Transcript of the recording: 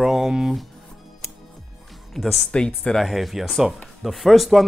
From the states that I have here. So the first one